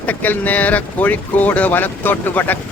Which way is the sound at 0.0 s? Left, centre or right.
Left.